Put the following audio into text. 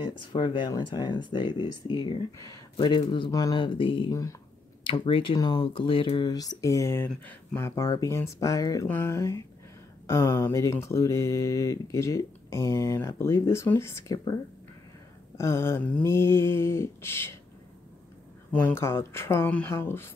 It's for Valentine's Day this year, but it was one of the original glitters in my Barbie inspired line. It included Gidget, and I believe this one is Skipper, Midge, one called Tramhaus.